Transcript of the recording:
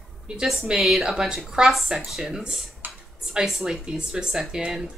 We just made a bunch of cross sections. Let's isolate these for a second.